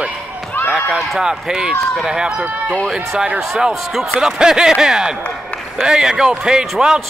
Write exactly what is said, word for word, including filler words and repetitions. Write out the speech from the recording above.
Back on top, Paige is going to have to go inside herself. Scoops it up and in. There you go, Paige Welch.